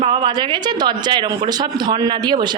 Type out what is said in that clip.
বাবা বাজার গেছে, দরজা এরকম করে সব ধর্না দিয়ে বসে।